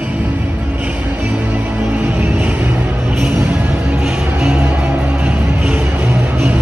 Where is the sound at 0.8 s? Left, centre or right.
Right.